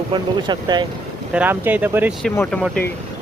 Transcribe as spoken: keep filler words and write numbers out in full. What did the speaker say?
पण बघू शकताय. तर आमच्या इथं बरेचसे मोठे मोठे.